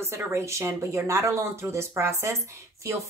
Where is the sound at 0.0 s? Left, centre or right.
Right.